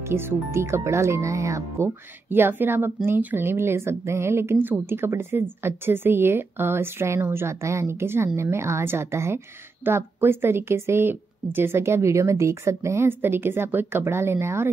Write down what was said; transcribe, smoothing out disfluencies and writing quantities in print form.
कि सूती कपड़ा लेना है आपको, या फिर आप अपनी छलनी भी ले सकते हैं, लेकिन सूती कपड़े से अच्छे से ये स्ट्रेन हो जाता है, यानी कि छानने में आ जाता है। तो आपको इस तरीके से, जैसा कि आप वीडियो में देख सकते हैं, इस तरीके से आपको एक कपड़ा लेना है और।